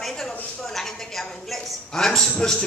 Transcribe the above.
El obispo de la gente que habla inglés. I'm supposed to